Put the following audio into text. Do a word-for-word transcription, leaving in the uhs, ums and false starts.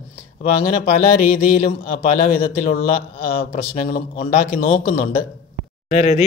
അപ്പോൾ അങ്ങനെ പല രീതിയിലും പല വിധത്തിലുള്ള പ്രശ്നങ്ങളും ഉണ്ടാക്കി നോക്കുന്നുണ്ട്. പിന്നെ രതീഷ്.